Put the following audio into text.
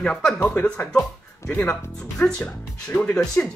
下半条腿的惨状，决定呢组织起来，使用这个陷阱。